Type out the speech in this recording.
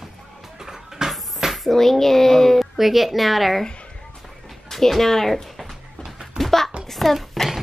Swinging. We're getting out our box of